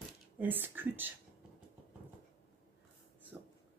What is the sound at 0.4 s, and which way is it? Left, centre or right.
Speech, centre.